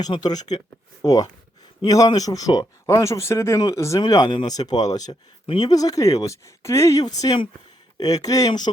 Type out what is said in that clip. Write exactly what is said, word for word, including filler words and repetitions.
Звісно, трошки. О! Мені головне, щоб що? Головне, щоб всередину земля не насипалася. Ну, ніби заклеїлось. Клеїв цим е, клеєм, що.